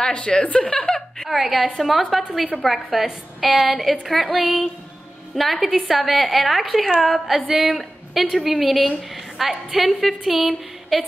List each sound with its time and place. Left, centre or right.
0.0 s a woman's voice: centre
0.8 s a sound: centre
1.3 s a woman's voice: centre
7.4 s speech: centre
7.7 s a sound: centre
8.4 s a woman's voice: centre